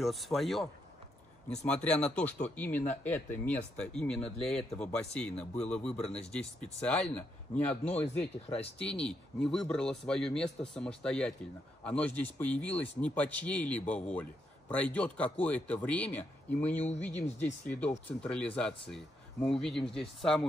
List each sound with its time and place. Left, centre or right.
0.0 s speech: centre
7.7 s speech: left
8.0 s speech: centre
8.5 s speech: left
8.7 s speech: centre